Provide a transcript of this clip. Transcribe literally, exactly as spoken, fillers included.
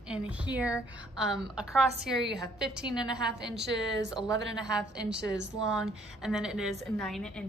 In here. Um, across here you have fifteen and a half inches, eleven and a half inches long, and then it is nine inches.